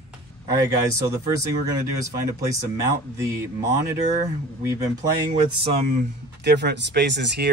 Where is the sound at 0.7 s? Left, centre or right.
Centre.